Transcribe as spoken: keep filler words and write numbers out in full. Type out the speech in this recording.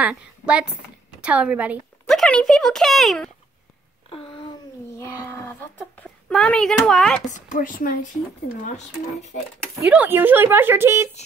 On, let's tell everybody. Look how many people came! Um, yeah, that's a... Mom, are you gonna watch? Brush my teeth and wash my face. You don't usually brush your teeth?